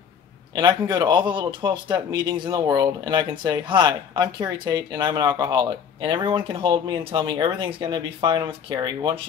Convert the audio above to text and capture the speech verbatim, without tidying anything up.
And I can go to all the little twelve-step meetings in the world, and I can say, hi, I'm Carrie Tate, and I'm an alcoholic. And everyone can hold me and tell me everything's gonna be fine with Carrie once she